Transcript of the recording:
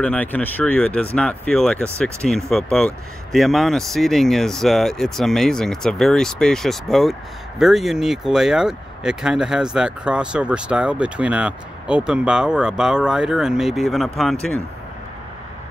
And I can assure you it does not feel like a 16-foot boat. The amount of seating is, it's amazing. It's a very spacious boat, very unique layout. It kind of has that crossover style between a open bow or a bow rider and maybe even a pontoon.